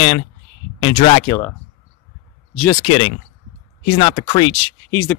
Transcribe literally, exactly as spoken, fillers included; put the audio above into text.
And Dracula. Just kidding. He's not the Creech. He's the